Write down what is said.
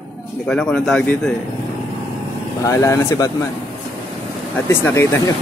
Hindi ko alam kung anong tawag dito eh. Bahala na si Batman. At least nakita nyo.